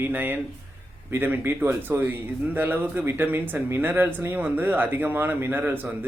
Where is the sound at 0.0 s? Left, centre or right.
Right.